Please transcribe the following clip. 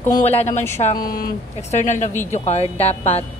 Kung wala naman siyang external na video card, dapat